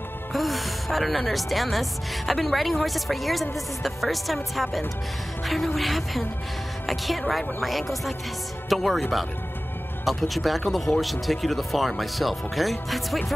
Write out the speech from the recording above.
Oof, I don't understand this. I've been riding horses for years and this is the first time it's happened. I don't know what happened. I can't ride with my ankles like this. Don't worry about it. I'll put you back on the horse and take you to the farm myself, okay? Let's wait for